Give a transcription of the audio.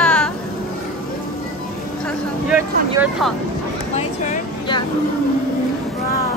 Your turn, your turn. My turn? Yeah. Wow.